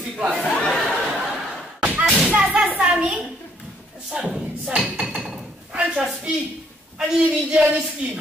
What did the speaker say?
Placu. A vy zasa sami? Sami, sami. Anča spí a neviem kde ani s kým.